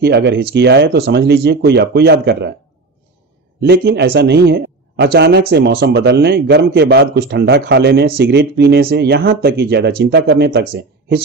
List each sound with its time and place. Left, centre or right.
0.0 s speech: right
3.6 s speech: right